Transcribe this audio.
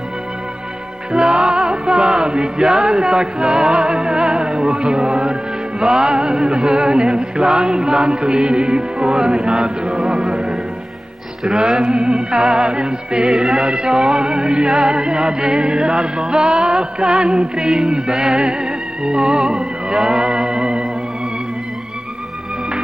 Klappa mitt hjärta, klara och hör vallhörnets klang bland klipporna dör. Strömkaren spelar, sorgerna delar vakan kring berg och dal.